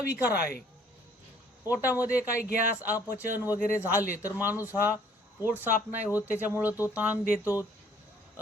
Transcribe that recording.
विकार आहे. पोटामध्ये काही गॅस, अपचन वगैरे झाले तर माणूस हा पोट साफ नाही होत, त्याच्यामुळं तो ताण देतो.